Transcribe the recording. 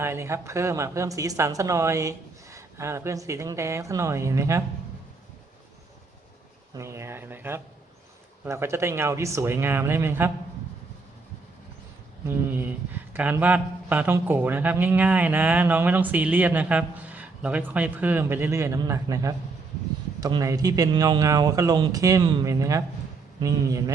เลยครับ เพิ่มมาเพิ่มสีสันซะหน่อย เพิ่มสีแดงๆซะหน่อยเห็นไหมครับ นี่เห็นไหมครับ เราก็จะได้เงาที่สวยงามได้ไหมครับ นี่การวาดปาท่องโก๋นะครับ ง่ายๆนะ น้องไม่ต้องซีเรียสนะครับ เราค่อยๆเพิ่มไปเรื่อยๆน้ำหนักนะครับ ตรงไหนที่เป็นเงาๆก็ลงเข้มเห็นไหมครับ นี่เห็นไหม